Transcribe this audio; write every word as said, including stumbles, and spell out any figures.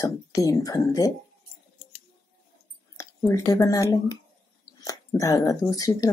हम तीन फंदे उल्टे बना लेंगे, धागा दूसरी तरफ।